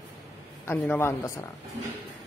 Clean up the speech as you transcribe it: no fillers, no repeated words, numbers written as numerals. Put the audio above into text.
Anni 90 sarà.